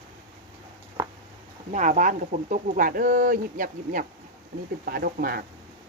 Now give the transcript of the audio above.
หน้าบ้านกับฝนตกลูกหลานเอ้ยยิบยับยิบยับอันนี้เป็นป่าดอกหมาก